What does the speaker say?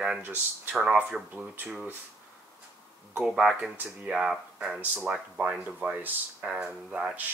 Again, just turn off your Bluetooth, go back into the app and select bind device, and that